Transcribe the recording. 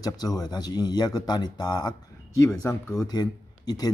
接做伙，但是因为伊犹阁等伊焦啊，基本上隔天一天。